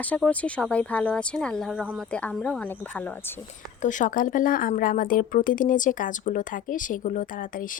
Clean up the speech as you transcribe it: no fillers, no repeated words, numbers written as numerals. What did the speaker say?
আশা করছি সবাই ভালো আছেন। আল্লাহর রহমতে আমরাও অনেক ভালো আছি। তো সকালবেলা আমরা আমাদের প্রতিদিনের যে কাজগুলো থাকে সেগুলো তাড়াতাড়ি।